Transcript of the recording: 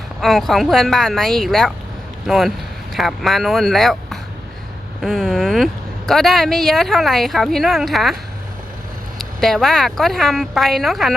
อ๋อของเพื่อนบ้านมาอีกแล้ว โนนขับมาโนนแล้ว ก็ได้ไม่เยอะเท่าไหร่ค่ะพี่น้องคะ แต่ว่าก็ทำไปเนาะค่ะ